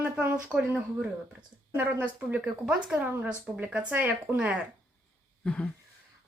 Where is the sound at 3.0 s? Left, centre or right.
Right.